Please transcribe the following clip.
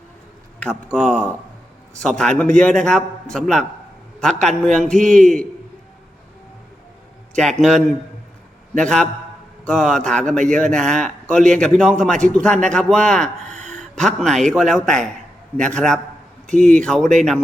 ครับก็ สอบถามกันมาเยอะนะครับสำหรับพรรคการเมืองที่ แจกเงิน นะครับ ก็ถามกันมาเยอะนะฮะก็เรียนกับพี่น้องสมาชิกทุกท่านนะครับว่า พรรคไหนก็แล้วแต่นะครับ ที่เขาได้นำ